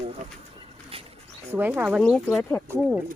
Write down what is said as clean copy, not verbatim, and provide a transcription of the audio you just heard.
สวยค่ะ วันนี้สวยแพ็คคู่